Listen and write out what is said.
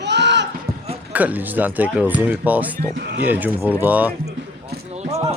Kaleciden tekrar uzun bir pas. Top yine Cumhur'da.